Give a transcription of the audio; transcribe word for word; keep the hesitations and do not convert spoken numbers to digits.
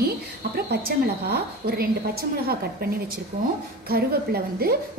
அப்புறம் பச்சை மிளகா ஒரு ரெண்டு பச்சை மிளகா கட் பண்ணி வச்சுருக்கோம். கருவேப்பிலை வந்து.